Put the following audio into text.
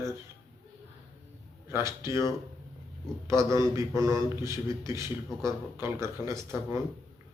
রাষ্ট্রীয় উৎপাদন, বিপণন, কৃষিভিত্তিক শিল্প কলকারখানা স্থাপন।